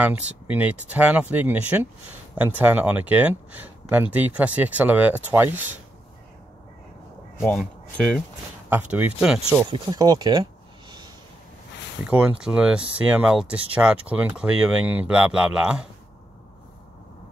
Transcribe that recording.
We need to turn off the ignition and turn it on again. Then depress the accelerator twice. 1, 2, after we've done it. So if we click OK, we go into the CML discharge current clearing, blah blah blah.